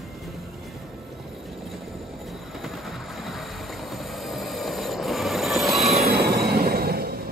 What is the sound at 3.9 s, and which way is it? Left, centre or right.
Train, centre.